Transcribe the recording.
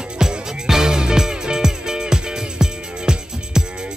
(no speech)